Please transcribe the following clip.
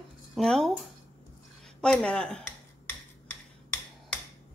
No? Wait a minute.